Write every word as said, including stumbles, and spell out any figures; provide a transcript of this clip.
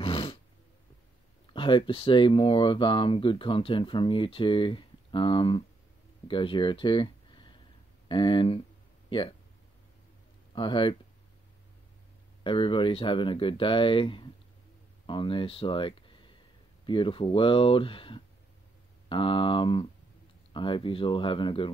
I hope to see more of um, good content from you two, um, Gojira two. And yeah, I hope everybody's having a good day on this like beautiful world. Um, I hope you're all having a good